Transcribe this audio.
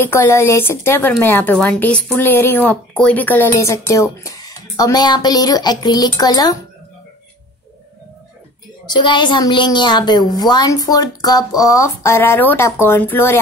Colour ले सकते हैं, पर मैं यहाँ पे 1 टीस्पून ले रही हूँ, आप कोई भी कलर ले सकते हो। और मैं यहाँ पे ले रही हूँ acrylic colour. So guys, हम लेंगे यहाँ पे 1/4 कप ऑफ अरारोट। आप कॉर्नफ्लोर।